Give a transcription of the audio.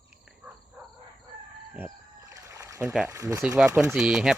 ครับ เพิ่นก็รู้สึกว่าเพิ่นสิแฮป